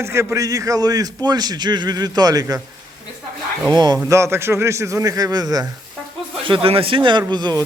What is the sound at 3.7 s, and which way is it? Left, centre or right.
Speech, right.